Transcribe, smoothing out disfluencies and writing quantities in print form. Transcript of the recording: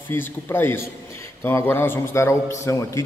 Físico para isso. Então agora nós vamos dar a opção aqui.